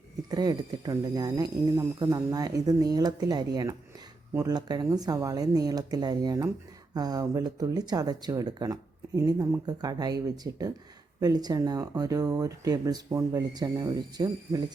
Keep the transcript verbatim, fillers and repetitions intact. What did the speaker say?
ഇത്രയും എടുത്തിട്ടുണ്ട് ഞാൻ. ഇനി നമുക്ക് നന്നായി ഇത് നീളത്തിൽ അരിയണം. ഉരുളക്കിഴങ്ങും സവാളയും നീളത്തിൽ അരിയണം. വെളുത്തുള്ളി ചതച്ചും എടുക്കണം. ഇനി നമുക്ക് കടായി വെച്ചിട്ട് വെളിച്ചെണ്ണ ഒരു ഒരു ടേബിൾ സ്പൂൺ വെളിച്ചെണ്ണ ഒഴിച്ച് വെളിച്ചെണ്ണ.